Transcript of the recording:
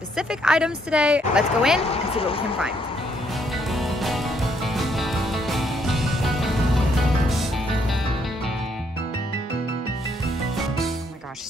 Specific items today. Let's go in and see what we can find. Oh my gosh,